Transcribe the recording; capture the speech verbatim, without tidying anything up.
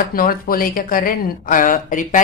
North pole क्या कर रहे हैं, रिपेल।